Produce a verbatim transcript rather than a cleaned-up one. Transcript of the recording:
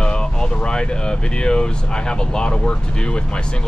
Uh, all the ride uh, videos. I have a lot of work to do with my single.